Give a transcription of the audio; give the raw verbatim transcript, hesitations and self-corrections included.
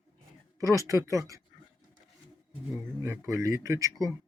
Просто так. Політочку.